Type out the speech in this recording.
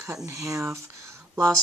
Cut in half, lost.